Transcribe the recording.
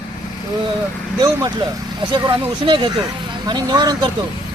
देऊ म्हटलं, असे करून आम्ही उसने घेतो आणि निवारण करतो.